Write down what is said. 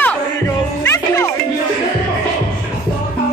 Here you go. Let's go.